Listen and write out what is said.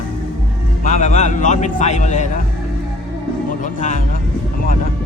มาแบบว่าร้อนเป็นไฟมาเลยนะ หมดหนทางเนาะอมอนนะ